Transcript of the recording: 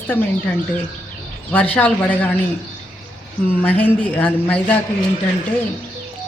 ఏంటంటే వర్షాలు పడగానే మెహందీ అది మైదాకు ఏంటంటే.